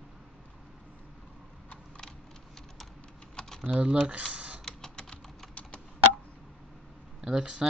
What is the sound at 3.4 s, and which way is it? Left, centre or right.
Typing, centre.